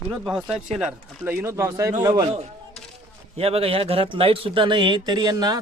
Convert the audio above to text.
विनोद भाऊसाहेब शेलार, आपला विनोद भाऊसाहेब नवल. या बघा, ह्या घरात लाईट सुद्धा नाही आहे, तरी यांना.